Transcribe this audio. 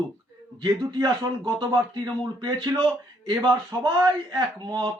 যে দুটি আসন গতবার তৃণমূল পেয়েছিল, এবার সবাই একমত।